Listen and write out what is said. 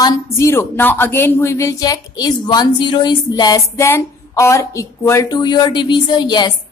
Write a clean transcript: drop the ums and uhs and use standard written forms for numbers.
1 0. Now again we will check, is 1 0 is less than or equal to your divisor? Yes.